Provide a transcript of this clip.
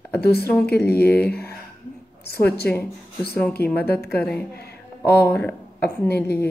दूसरों के लिए सोचें, दूसरों की मदद करें और अपने लिए।